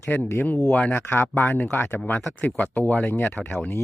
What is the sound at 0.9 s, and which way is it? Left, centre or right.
Speech, left.